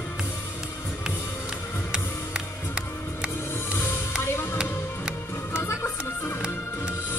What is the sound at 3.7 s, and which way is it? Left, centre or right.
Music, left.